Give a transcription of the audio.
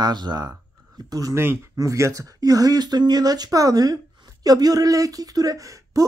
I później mówi, ja jestem nienaćpany, ja biorę leki, które